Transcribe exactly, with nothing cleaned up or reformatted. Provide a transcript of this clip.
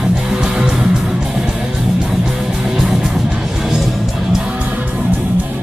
(no speech)